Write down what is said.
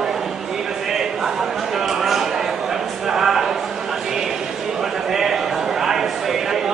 జీవసే.